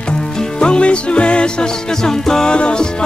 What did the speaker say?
Con mis besos que son todos.